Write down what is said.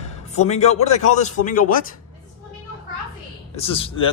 Flamingo, what do they call this? Flamingo what? This is Flamingo Crossing. That's